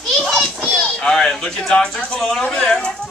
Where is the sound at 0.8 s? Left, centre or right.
Centre.